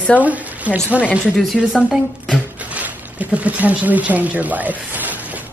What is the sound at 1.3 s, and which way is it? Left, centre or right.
Speech, centre.